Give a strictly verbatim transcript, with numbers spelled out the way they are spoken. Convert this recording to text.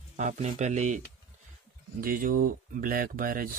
आपने पहले ये जो ब्लैक वायर है।